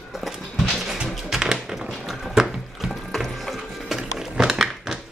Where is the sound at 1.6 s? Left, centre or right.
Centre.